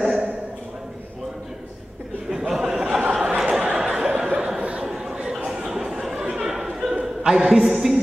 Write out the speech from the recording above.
I distinctly